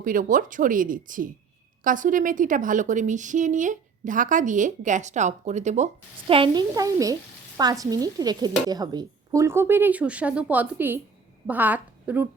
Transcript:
ওপর ছড়িয়ে দিচ্ছি। কাসুরি মেথিটা ভালো করে মিশিয়ে নিয়ে ঢাকা দিয়ে গ্যাসটা অফ করে দেব। স্ট্যান্ডিং টাইমে 5 মিনিট রেখে দিতে হবে। ফুলকপির এই সুস্বাদু পদটি ভাত, রুটি।